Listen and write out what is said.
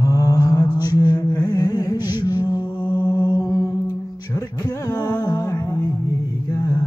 Jecesho jarkaaxiga.